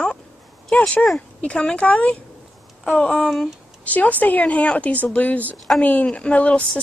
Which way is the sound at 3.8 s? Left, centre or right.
Left.